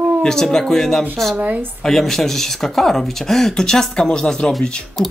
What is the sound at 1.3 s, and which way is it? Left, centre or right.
Speech, right.